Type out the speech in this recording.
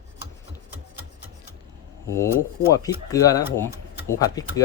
หมูคั่วพริกเกลือนะผมหมูผัดพริกเกลือ